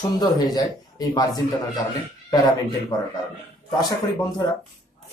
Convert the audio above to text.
সুন্দর হয়ে যায় এই মার্জিন টানার কারণে, প্যারা মেনটেন করার কারণে। তো আশা করি বন্ধুরা।